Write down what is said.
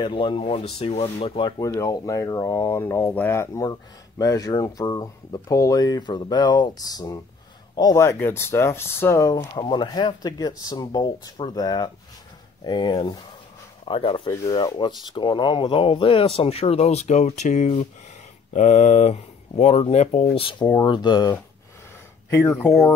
Wanted to see what it looked like with the alternator on and all that, and we're measuring for the pulley, for the belts, and all that good stuff. So I'm going to have to get some bolts for that, and I got to figure out what's going on with all this. I'm sure those go to water nipples for the heater core.